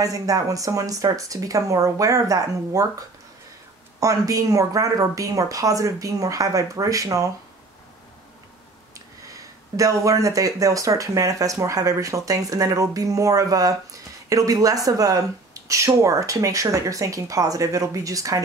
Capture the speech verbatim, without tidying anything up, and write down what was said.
That when someone starts to become more aware of that and work on being more grounded or being more positive, being more high vibrational, they'll learn that they, they'll start to manifest more high vibrational things, and then it'll be more of a, it'll be less of a chore to make sure that you're thinking positive. It'll be just kind